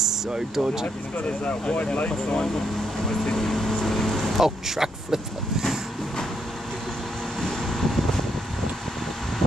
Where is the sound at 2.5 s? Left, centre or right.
Centre.